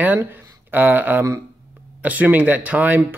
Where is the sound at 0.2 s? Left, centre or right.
Right.